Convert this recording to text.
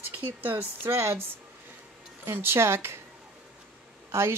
To keep those threads in check, I